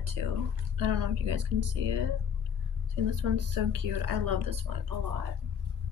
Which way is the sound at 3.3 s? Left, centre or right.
Right.